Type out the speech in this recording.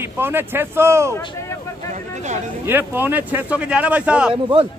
575, ये 575 के जा रहा भाई साहब। बोल।